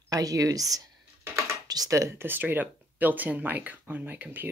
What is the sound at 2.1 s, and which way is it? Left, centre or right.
Speech, right.